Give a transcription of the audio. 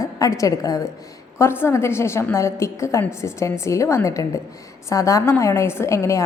അടിച്ചെടുക്കുന്നത്. കുറച്ച് സമയത്തിന് ശേഷം നല്ല തിക്ക് കൺസിസ്റ്റൻസിയിൽ വന്നിട്ടുണ്ട്. സാധാരണ മയോണൈസ് എങ്ങനെയാണ്?